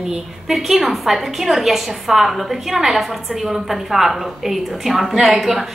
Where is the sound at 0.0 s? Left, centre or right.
Centre.